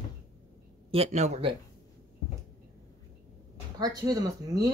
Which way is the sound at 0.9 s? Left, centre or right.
Right.